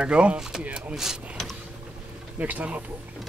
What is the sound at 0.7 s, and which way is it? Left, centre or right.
Speech, right.